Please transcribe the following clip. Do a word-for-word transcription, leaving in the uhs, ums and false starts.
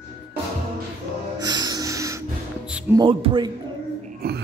Smoke break.